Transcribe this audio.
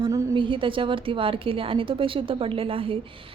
म्हणून मीही त्याच्यावरती वार केले आणि तो बेशुद्ध पडलेला आहे.